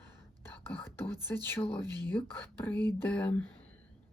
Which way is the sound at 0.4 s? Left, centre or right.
Centre.